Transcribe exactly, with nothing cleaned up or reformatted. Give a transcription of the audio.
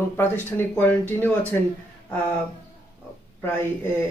প্রাতিষ্ঠানিক কোয়ারেন্টিনেও আছেন প্রায়।